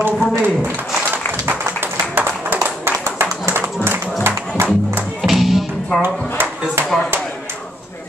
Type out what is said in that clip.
For me. Guitar up, his guitar.